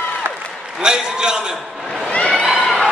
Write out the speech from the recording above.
Ladies and gentlemen.